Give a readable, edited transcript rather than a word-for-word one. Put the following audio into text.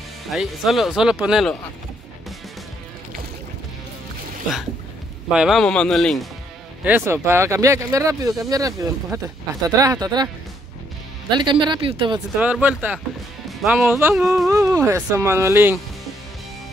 Ahí, solo ponelo. Vaya, vamos, Manuelín. Eso, para cambiar, cambiar rápido, cambiar rápido. Empujate. Hasta atrás, hasta atrás. Dale, cambia rápido, se te va a dar vuelta. Vamos, vamos, vamos. Eso, Manuelín.